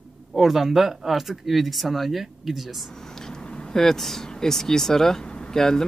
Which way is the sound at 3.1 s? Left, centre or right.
Centre.